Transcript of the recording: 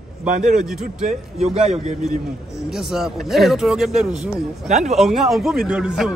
Bandera ogitutte, yogayoga emirimu. Ngezaako, naye leero toyogedde Luzungu. Nandi onvumidde Oluzungu.